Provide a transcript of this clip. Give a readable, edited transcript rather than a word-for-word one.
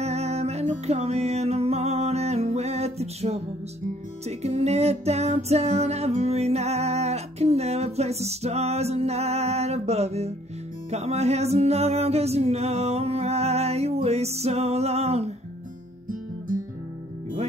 And you'll call me in the morning with your troubles, taking it downtown every night. I can never place the stars at night above you. Got my hands on the ground 'cause you know I'm right. You wait so long. You